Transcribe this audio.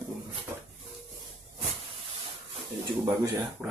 Jadi cukup bagus ya.